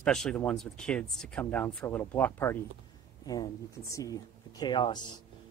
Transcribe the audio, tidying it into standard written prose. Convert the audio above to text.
Especially the ones with kids, to come down for a little block party. And you can see the chaos.